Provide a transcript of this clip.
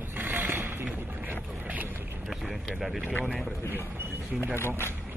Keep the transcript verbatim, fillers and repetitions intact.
Presidente della Regione, il Sindaco.